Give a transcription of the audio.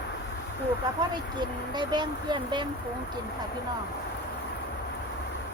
ปลูกก็พอได้กินได้แบ่งเพื่อนแบ่งฝูงกินค่ะพี่น้อง